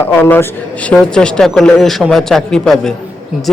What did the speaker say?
অলস, সেও চেষ্টা করলে এ সময় চাকরি পাবে। যে।